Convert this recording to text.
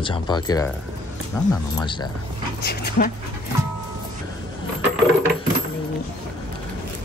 ジャンパー嫌い。何なのマジで。ちょっと待って。